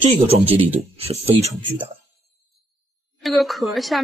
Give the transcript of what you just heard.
这个撞击力度是非常巨大的。这个壳下。